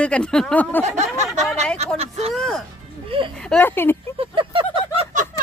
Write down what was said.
กัน บ่ได้คนซื้อ เลยนี่